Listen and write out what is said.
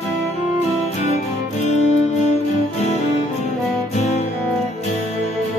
(no speech)